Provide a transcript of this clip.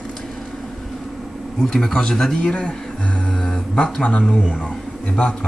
Ultime cose da dire, Batman anno 1 e Batman.